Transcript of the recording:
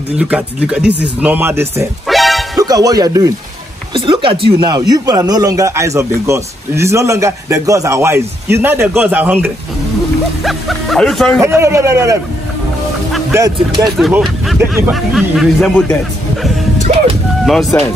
Look at this is normal this thing. Look at what you are doing. Look at you now. You people are no longer eyes of the gods. It is no longer the gods are wise. It's not the gods are hungry. Are you trying? Death, death, death, you resemble death. Nonsense.